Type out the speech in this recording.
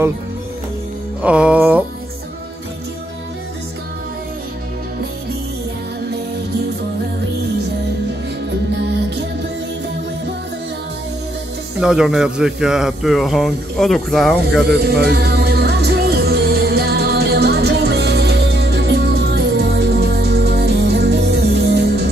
Nagyon érzékelhető a hang. Adok rá hangerőt, mert